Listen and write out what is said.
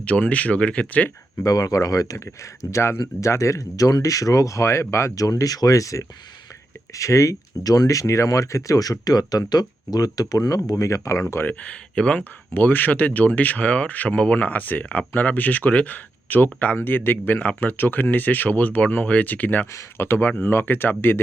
Jaundice রোগের ক্ষেত্রে ব্যবহার করা হয়ে থাকে। যাদের জন্ডিস রোগ হয় বা জন্ডিস হয়েছে, সেই জন্ডিস নিরাময়ের ক্ষেত্রে ওষুধটি অত্যন্ত গুরুত্বপূর্ণ ভূমিকা পালন করে এবং ভবিষ্যতে জন্ডিস হওয়ার সম্ভাবনা আছে। আপনারা বিশেষ করে চোখ টান দিয়ে দেখবেন আপনার চোখের নিচে সবুজ বর্ণ হয়েছে কিনা, অথবা নখে চাপ দিয়ে।